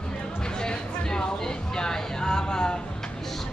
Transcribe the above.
Süchtig, ja. Aber.